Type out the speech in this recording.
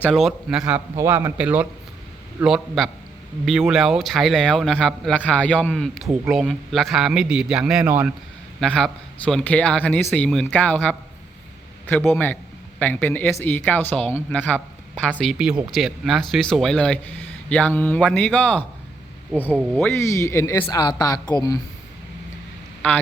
จะลดนะครับ เพราะว่ามันเป็นรถแบบบิวแล้วใช้แล้วนะครับ ราคาย่อมถูกลง ราคาไม่ดีดอย่างแน่นอนนะครับ ส่วน KR คันนี้ 49,000 ครับ Turbo Max แต่งเป็น SE 92 นะครับ ภาษีปี 67 นะ สวย ๆ เลย อย่างวันนี้ก็ โอ้โห NSR ตากลม